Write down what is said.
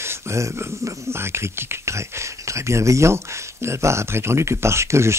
Un critique très, très bienveillant, a prétendu que parce que je